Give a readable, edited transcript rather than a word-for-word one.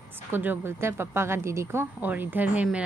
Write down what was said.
को जो बोलते हैं पापा का दीदी को। और इधर है मेरा।